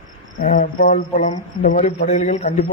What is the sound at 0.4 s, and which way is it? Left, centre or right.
Speech, left.